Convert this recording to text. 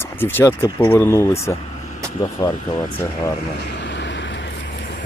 Дівчатка повернулися до Харкова, це гарно.